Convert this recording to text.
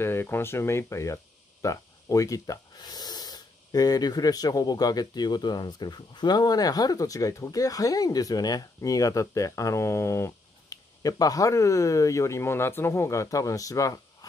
今週目いっぱいやった。追い切った。リフレッシュ放牧明けっていうことなんですけど、不安はね、春と違い時計早いんですよね、新潟って。やっぱ春よりも夏の方が多分芝